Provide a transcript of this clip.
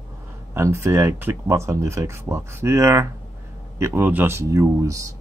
And say I click back on this Xbox here, it will just use